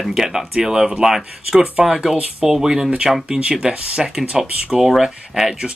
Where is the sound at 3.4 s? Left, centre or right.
Right.